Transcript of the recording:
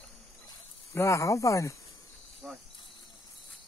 Garrafa vai, né? Vai.